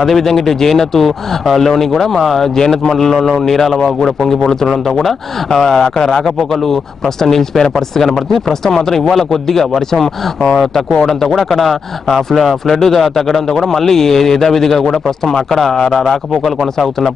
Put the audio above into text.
అదేవిధంగా ఇటు జైనథ్ లోని కూడా మా జైనథ్ మండలంలో నీరాల వాగు కూడా పొంగి పొరులుతుండడంతో కూడా అక్కడ రాకపోకలు ప్రస్తుతం నిలిచిపోయిన పరిస్థితి కనపడుతుంది. ప్రస్తుతం మాత్రం ఇవాళ కొద్దిగా వర్షం తక్కువ అవడంతో కూడా అక్కడ ఫ్లడ్ తగ్గడంతో కూడా మళ్ళీ యథావిధిగా కూడా ప్రస్తుతం అక్కడ రాకపోకలు కొనసాగుతున్న.